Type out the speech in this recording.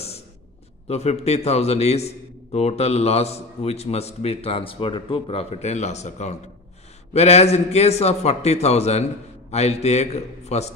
So 50,000 is total loss which must be transferred to profit and loss account. Whereas in case of 40,000, I'll take first.